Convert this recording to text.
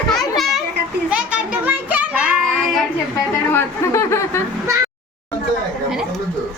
Welcome to my channel. చెప్పేస్తాడు మొత్తం.